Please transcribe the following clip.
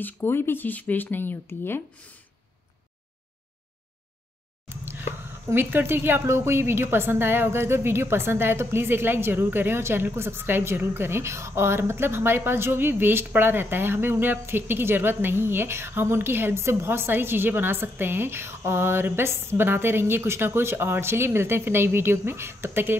कोई भी चीज़ वेस्ट नहीं होती है। उम्मीद करती हूँ कि आप लोगों को ये वीडियो पसंद आया होगा। अगर वीडियो पसंद आया तो प्लीज़ एक लाइक ज़रूर करें और चैनल को सब्सक्राइब ज़रूर करें। और मतलब हमारे पास जो भी वेस्ट पड़ा रहता है हमें उन्हें अब फेंकने की ज़रूरत नहीं है, हम उनकी हेल्प से बहुत सारी चीज़ें बना सकते हैं और बस बनाते रहेंगे कुछ ना कुछ। और चलिए मिलते हैं फिर नई वीडियो में, तब तक के लिए।